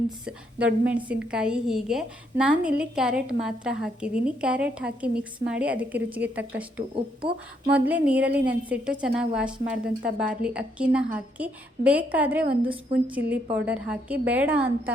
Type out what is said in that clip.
ದೊಡ್ಡ ಮೆಣಸಿನ್ಕಾಯಿ, ಹೀಗೆ. ನಾನಿಲ್ಲಿ ಕ್ಯಾರೆಟ್ ಮಾತ್ರ ಹಾಕಿದ್ದೀನಿ. ಕ್ಯಾರೆಟ್ ಹಾಕಿ ಮಿಕ್ಸ್ ಮಾಡಿ ಅದಕ್ಕೆ ರುಚಿಗೆ ತಕ್ಕಷ್ಟು ಉಪ್ಪು, ಮೊದಲೇ ನೀರಲ್ಲಿ ನೆನೆಸಿಟ್ಟು ಚೆನ್ನಾಗಿ ವಾಶ್ ಮಾಡಿದಂಥ ಬಾರ್ಲಿ ಅಕ್ಕಿನ ಹಾಕಿ, ಬೇಕಾದರೆ ಒಂದು spoon chilli powder ಹಾಕಿ, ಬೇಡ ಅಂತ.